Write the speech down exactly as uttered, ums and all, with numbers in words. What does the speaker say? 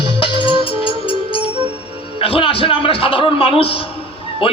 এখন আসেন, আমরা সাধারণ মানুষ।